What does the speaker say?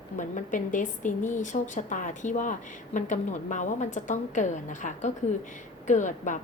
เหมือนมันเป็น destiny โชคชะตาที่ว่ามันกำหนดมาว่ามันจะต้องเกิดนะคะ ก็คือเกิดแบบ